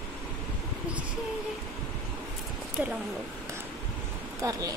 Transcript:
चलो हम लोग कर ले।